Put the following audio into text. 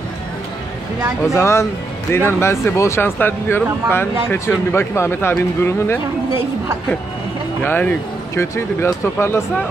O zaman Zeydan Hanım, ben size bol şanslar diliyorum. Tamam, ben kaçıyorum, bir bakayım Ahmet abinin durumu ne? Kendine iyi bak. Yani kötüydü, biraz toparlasa.